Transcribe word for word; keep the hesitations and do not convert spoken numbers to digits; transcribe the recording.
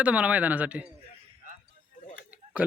तुम्हाला मैदानासाठी.